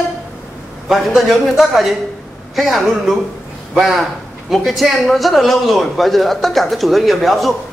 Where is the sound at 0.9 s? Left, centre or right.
Centre.